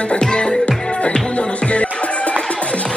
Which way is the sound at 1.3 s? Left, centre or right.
Left.